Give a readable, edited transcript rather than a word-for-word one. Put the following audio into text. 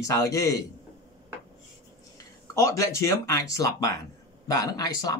សើចទេ ក្អកធ្លាក់ឈាមអាចស្លាប់បាន បាទ ហ្នឹងអាចស្លាប់។